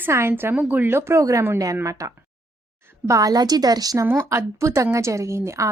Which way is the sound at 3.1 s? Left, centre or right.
Right.